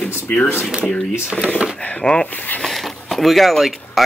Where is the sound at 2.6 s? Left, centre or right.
Centre.